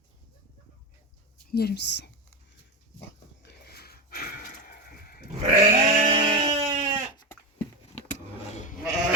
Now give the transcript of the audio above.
Yerim sizi.